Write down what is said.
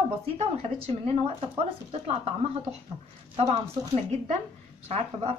وبسيطة وما خدتش مننا وقت خالص، وبتطلع طعمها تحفة. طبعا سخنة جدا، مش عارفه بقى.